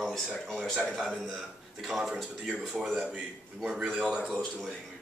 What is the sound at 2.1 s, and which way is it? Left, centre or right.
Speech, centre.